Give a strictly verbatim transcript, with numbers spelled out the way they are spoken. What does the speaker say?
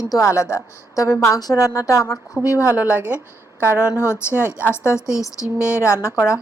কিন্তু আলাদা। তবে মাংস রান্নাটা আমার খুবই ভালো লাগে, কারণ হচ্ছে আস্তে আস্তে স্টিমে রান্না করা।